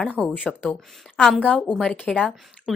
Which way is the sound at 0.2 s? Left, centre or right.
Left.